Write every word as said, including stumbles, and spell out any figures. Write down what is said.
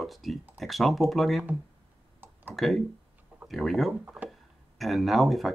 The example plugin. Okay, there we go. And now if I